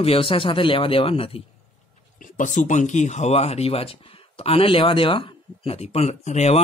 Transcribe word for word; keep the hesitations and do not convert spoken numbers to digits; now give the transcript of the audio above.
વ્યવસાય સાથે લેવા દેવા નથી. પશુ પંખી, હવા, રિવાજ, તો આને લેવા દેવા નથી, પણ રહેવા.